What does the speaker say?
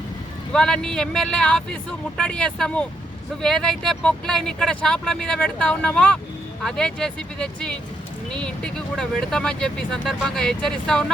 ఇవాళ నీ MLA office ముట్టడి చేస్తాము. నువ్వేదైతే పొక్లైన్ ఇక్కడ షాపుల మీద పెడతా ఉన్నామో అదే జేసీబీ తెచ్చి నీ ఇంటికి కూడా పెడతామని చెప్పి సందర్భంగా హెచ్చరిస్తా ఉన్నాం.